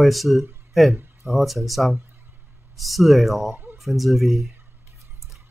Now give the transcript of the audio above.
会是 m，然后乘上4L 分之 v。